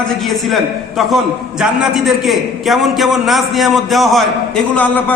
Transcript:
গিয়েছিলেন, তখন জান্নাতীদেরকে কেমন কেমন নাজ নিয়ামত দেওয়া হয় এগুলো আল্লাহ পাক।